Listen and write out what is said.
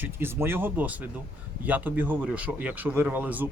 Із моєго досвіду я тобі говорю, що якщо вирвали зуб.